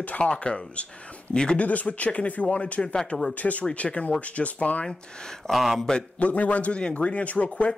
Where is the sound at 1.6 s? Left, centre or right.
Left.